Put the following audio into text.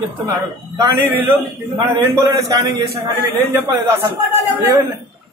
చెప్తున్నారు. కానీ వీళ్ళు మన రెయిన్బోలోనే స్కానింగ్ చేసినా కానీ వీళ్ళు ఏం చెప్పలేదు అసలు. ఈవెన్.